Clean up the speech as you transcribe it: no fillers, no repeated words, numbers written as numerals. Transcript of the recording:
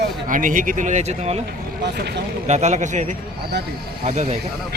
आणि हे कितीला द्यायचे तुम्हाला? दाताला कसे आहे ते? आदत आहे का?